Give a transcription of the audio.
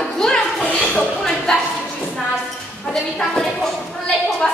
Guram po nisu u punoj veštičoj snazi, a da mi tamo neko lepo.